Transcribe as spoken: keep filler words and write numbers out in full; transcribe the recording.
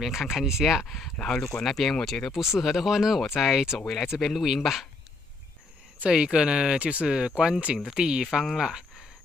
边看看一下，然后如果那边我觉得不适合的话呢，我再走回来这边露营吧。这一个呢就是观景的地方啦。